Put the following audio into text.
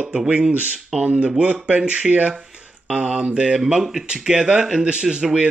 The wings on the workbench here, and they're mounted together, and this is the way